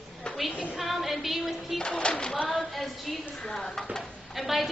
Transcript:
We can come and be with people who love as Jesus loved. And by